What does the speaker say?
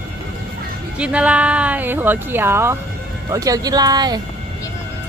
กินอะไร หัวเขียว หัวเขียวกินอะไร กิน